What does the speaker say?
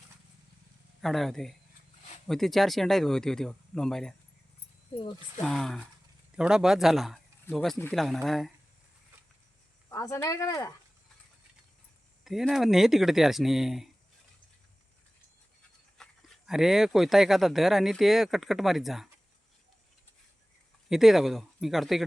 काढाय होते होते चार शेंडा आहेत होते होते बघ लोंबायला. हां, तेवढा बस झाला. दोघांनी किती लागणार आहे? असं नाही करायचा. ते नाही, ने तिकडे ते अर्शनी. अरे, कोयता एखादा धर आणि ते कटकट मारीत जा. इथे दाखवतो, मी काढतो इकडे.